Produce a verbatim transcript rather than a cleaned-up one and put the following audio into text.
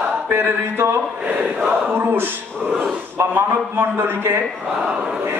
প্রেরিত পুরুষ বা মানব মণ্ডলীকে।